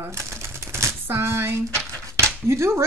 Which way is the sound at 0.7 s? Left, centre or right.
Right.